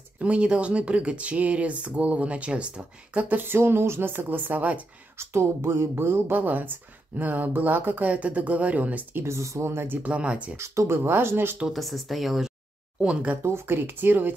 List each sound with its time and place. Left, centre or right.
0.2 s speech: centre
3.2 s speech: right
5.3 s speech: right
9.1 s speech: right
10.0 s speech: centre
10.6 s speech: right
11.7 s speech: centre
13.0 s speech: centre
13.4 s speech: right